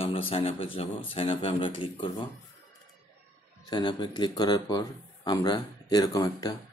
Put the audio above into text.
আমরা সাইন আপে যাব। সাইন আপে আমরা ক্লিক করব। সাইন আপে ক্লিক করার পর আমরা এরকম একটা